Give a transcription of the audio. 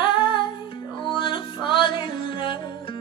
I don't wanna fall in love.